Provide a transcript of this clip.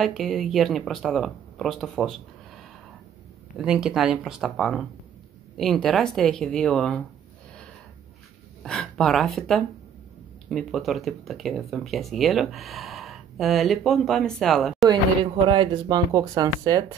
Και γέρνει προς τα δω, προς το φως. Δεν κοιτάει προς τα πάνω. Είναι τεράστια, έχει δύο παράφυτα. Μην πω τώρα τίποτα και θα με πιάσει γέλιο. Λοιπόν, πάμε σε άλλα. Εδώ είναι η Rhynchorides Bangkok Sunset.